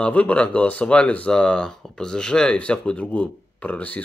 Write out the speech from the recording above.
На выборах голосовали за ОПЗЖ и всякую другую пророссийскую.